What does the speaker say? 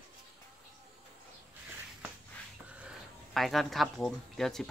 ไปก่อนครับผม เดี๋ยวสิ